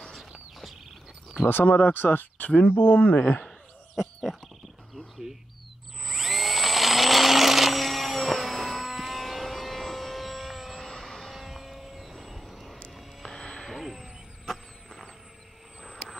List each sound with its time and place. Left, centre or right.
1.4 s speech: left
2.7 s speech: left
3.0 s speech: left
6.0 s dental drill: centre
10.9 s vehicle: centre
11.3 s vehicle: centre
12.9 s music: centre
13.7 s a sound: centre
14.4 s vehicle: centre